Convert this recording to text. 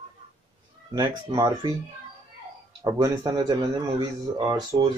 Next Murphy, Afghanistan का चलन है। मूवीज और शोज।